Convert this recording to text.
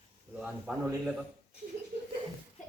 પેલો આનો પાનો લઈ લેતો.